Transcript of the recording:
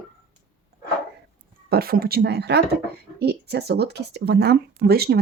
Парфум починає грати, і ця солодкість, вона вишня.